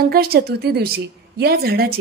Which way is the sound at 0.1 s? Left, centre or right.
Right.